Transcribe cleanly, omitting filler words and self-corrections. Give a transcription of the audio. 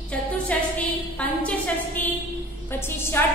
ચતુષ્ષષ્ટિ, પંચષષ્ટિ, પછી ષટ.